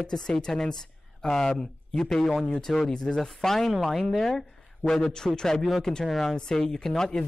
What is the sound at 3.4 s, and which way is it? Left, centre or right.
Speech, centre.